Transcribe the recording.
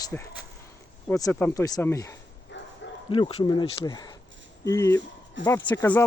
Оце там той самий люк, що ми знайшли. І бабця казала.